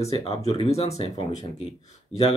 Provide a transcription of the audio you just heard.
से आप जो रिविजन्स हैं फाउंडेशन की, या।